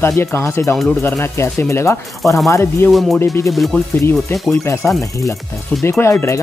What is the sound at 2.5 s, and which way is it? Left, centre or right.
Speech, left.